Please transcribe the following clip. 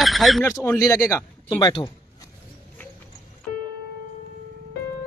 5 minutes only लगेगा, तुम बैठो।